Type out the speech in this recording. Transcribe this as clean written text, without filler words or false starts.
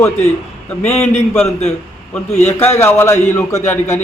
होते तर मे एंडिंगपर्यंत, परंतु एकाही गावाला ही लोक त्या ठिकाणी.